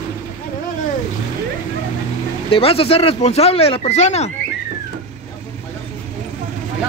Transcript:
Te vas a hacer responsable de la persona.